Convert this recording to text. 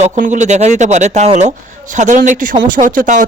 লক্ষণগুলো দেখা দিতে পারে তা হলো, সাধারণ একটি সমস্যা হচ্ছে তা।